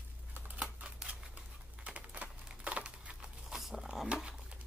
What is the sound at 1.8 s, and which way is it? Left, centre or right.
Typing, right.